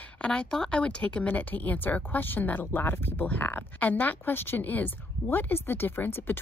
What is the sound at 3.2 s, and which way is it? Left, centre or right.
Speech, left.